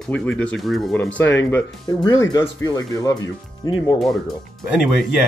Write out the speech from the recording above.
Completely disagree with what I'm saying, but it really does feel like they love you. You need more water, girl. But anyway, yeah,